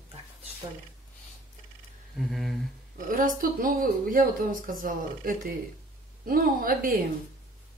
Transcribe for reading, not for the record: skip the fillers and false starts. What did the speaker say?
Так вот, что ли. Угу. Растут, ну, я вот вам сказала, этой, ну, обеим.